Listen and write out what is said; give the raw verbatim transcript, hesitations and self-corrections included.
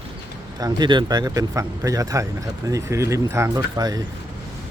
ทางที่เดินไปก็เป็นฝั่งพญาไทนะครับนี่คือริมทางรถไฟ